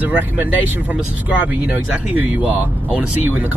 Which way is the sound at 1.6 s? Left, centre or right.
Right.